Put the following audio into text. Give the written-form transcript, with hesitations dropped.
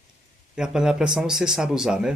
E a panela de pressão você sabe usar, né?